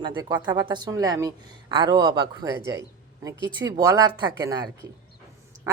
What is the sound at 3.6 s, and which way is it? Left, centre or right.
A woman's voice, centre.